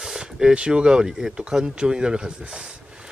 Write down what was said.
潮変わり、干潮になるはずです。